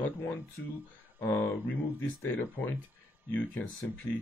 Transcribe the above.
Not want to remove this data point, you can simply